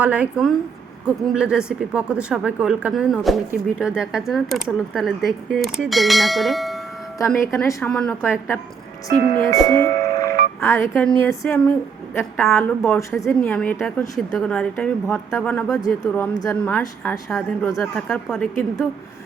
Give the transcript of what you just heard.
আলাইকুম, cooking blade recipe পক্ষ থেকে সবাইকে welcome. নতুন একটি ভিডিও দেখার জন্য। তো চলুন তাহলে দেখতে এসে দেরি না করে। তো আমি এখানে সামান্য কয়েকটা সিম নিয়েছি, আর এখানে নিয়েছি আমি একটা আলু বড় সাইজের নিয়ে আমি এটা এখন সিদ্ধ করবো। আর এটা আমি ভর্তা বানাবো, যেহেতু রমজান মাস আর সারাদিন রোজা থাকার পরে কিন্তু।